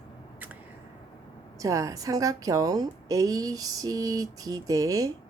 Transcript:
자, 삼각형 ACD 대